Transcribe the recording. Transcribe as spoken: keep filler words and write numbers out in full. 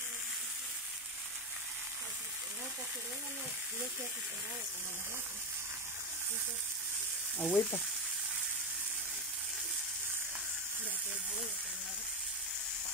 No, cacerola no, no se ha cocinado como las otras. Agüita.